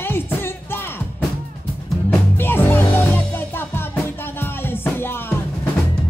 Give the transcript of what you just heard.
Neitsyttä! Mies vannoi, ettei tapa muita naisia.